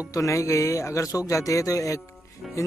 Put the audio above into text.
तो नहीं गई है, अगर सूख जाती है तो एक।